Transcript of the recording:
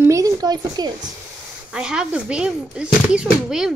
Amazing toy for kids. I have the wave, this is piece from Wave.